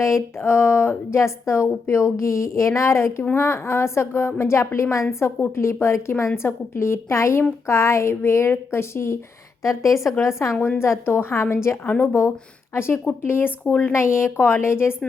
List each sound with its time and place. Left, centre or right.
0.0 s speech: left
5.0 s a woman's voice: left
5.5 s a woman's voice: left
11.9 s a woman's voice: left
12.7 s speech: left